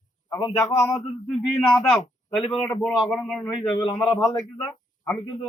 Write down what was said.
এখন দেখো, আমার যদি তুমি বিয়ে না দাও তাহলে বলে একটা বড় অঘটন হয়ে যাবে, বলে আমার আর ভালো লাগছে না। আমি কিন্তু।